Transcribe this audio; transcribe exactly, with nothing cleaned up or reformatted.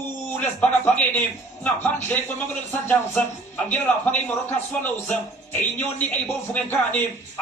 Lesibhakabhakeni ngaphandle kweMamelodi Sundowns, angena lapha ke iMoroka Swallows, inyoni eyibomvu ngenkani.